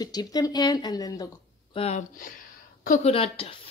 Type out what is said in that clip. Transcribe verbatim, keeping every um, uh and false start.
To dip them in, and then the uh, coconut.